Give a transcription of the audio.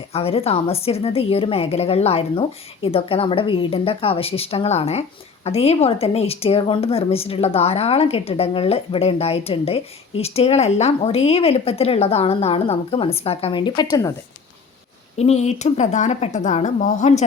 അവർ താമസിച്ചിരുന്നത് ഈ ഒരു മേഖലകളിലായിരുന്നു. ഇതൊക്കെ നമ്മുടെ വീടിന്റെ ഒക്കെ അവശിഷ്ടങ്ങളാണ്. അതേപോലെ തന്നെ ഇഷ്ടിക കൊണ്ട് നിർമ്മിച്ചിട്ടുള്ള ധാരാളം കെട്ടിടങ്ങൾ ഇവിടെ ഉണ്ടായിട്ടുണ്ട്. ഇഷ്ടികകളെല്ലാം ഒരേ വലുപ്പത്തിലുള്ളതാണെന്നാണ് നമുക്ക് മനസ്സിലാക്കാൻ വേണ്ടി പറ്റുന്നത്. ഇനി ഏറ്റവും പ്രധാനപ്പെട്ടതാണ്.